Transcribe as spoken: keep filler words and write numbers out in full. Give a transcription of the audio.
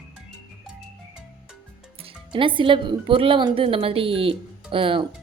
ஏன்னா சில பொருளை வந்து இந்த மாதிரி.